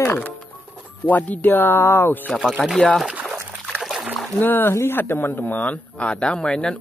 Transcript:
Wadidaw, siapakah dia? Nah, lihat teman-teman, ada mainan.